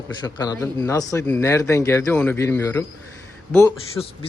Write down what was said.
Kuşun kanadı nasıl, nereden geldi onu bilmiyorum. Bu şu.